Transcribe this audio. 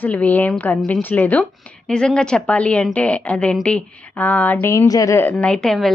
అసలు ఏం కనిపించలేదు. నిజంగా చెప్పాలి అంటే అదేంటి danger night time.